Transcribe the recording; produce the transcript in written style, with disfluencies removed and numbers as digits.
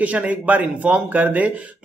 एक बार इन्फॉर्म कर दे।